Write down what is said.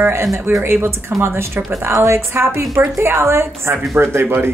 And that we were able to come on this trip with Alex. Happy birthday, Alex. Happy birthday, buddy.